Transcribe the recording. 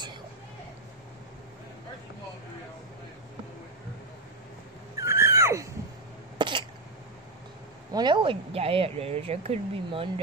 Wonder what day it is. It could be Monday.